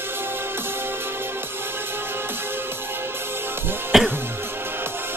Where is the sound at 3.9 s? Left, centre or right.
Centre.